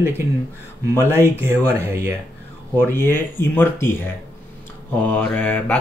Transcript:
लेकिन मलाई घेवर है ये, और ये इमरती है। और।